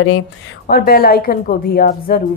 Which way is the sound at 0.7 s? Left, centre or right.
Left.